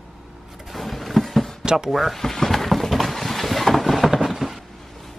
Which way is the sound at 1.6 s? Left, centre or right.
Right.